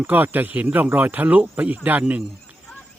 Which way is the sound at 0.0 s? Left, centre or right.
Right.